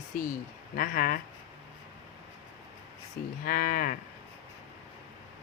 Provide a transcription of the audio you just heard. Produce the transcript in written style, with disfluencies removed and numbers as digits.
4 นะคะ 4 5